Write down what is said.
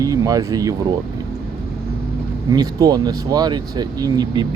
Майже Європі. Ніхто не свариться і не.